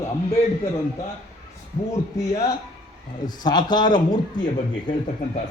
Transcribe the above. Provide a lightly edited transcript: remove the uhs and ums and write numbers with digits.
ಅಂಬೇಡ್ಕರ್ ಅಂತ ಸ್ಫೂರ್ತಿಯ ಸಾಕಾರ ಮೂರ್ತಿಯ ಬಗ್ಗೆ ಹೇಳ್ತಕ್ಕಂಥ.